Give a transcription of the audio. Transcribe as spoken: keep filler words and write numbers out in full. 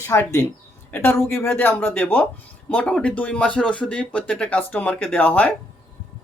ষাট দিন। এটা রুগী ভেদে আমরা দেব। মোটামুটি দুই মাসের ওষুধই প্রত্যেকটা কাস্টমারকে দেওয়া হয়।